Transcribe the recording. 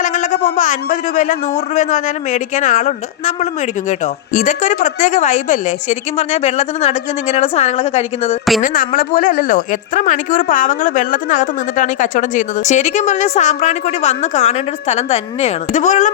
സ്ഥലങ്ങളിലൊക്കെ പോകുമ്പോൾ 50 രൂപയല്ല 100 രൂപ എന്ന് പറഞ്ഞാലും മേടിക്കാൻ ആളുണ്ട്, നമ്മളും മേടിക്കും കേട്ടോ. ഇതൊക്കെ ഒരു പ്രത്യേക വൈബല്ലേ ശരിക്കും പറഞ്ഞാൽ വെള്ളത്തിന് നടുക്കുന്ന ഇങ്ങനെയുള്ള സാധനങ്ങളൊക്കെ കഴിക്കുന്നത്. പിന്നെ നമ്മളെ പോലെ അല്ലല്ലോ, എത്ര മണിക്കൂർ പാവങ്ങൾ വെള്ളത്തിനകത്ത് നിന്നിട്ടാണ് ഈ കച്ചവടം ചെയ്യുന്നത്. ശരിക്കും പറഞ്ഞാൽ സാമ്പ്രാണിക്കൊടി വന്ന് കാണേണ്ട ഒരു സ്ഥലം തന്നെയാണ്. ഇതുപോലുള്ള